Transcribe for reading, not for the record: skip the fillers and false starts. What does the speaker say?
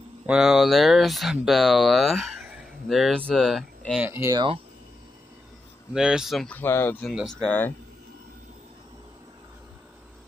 Well, there's Bella. There's a anthill. There's some clouds in the sky.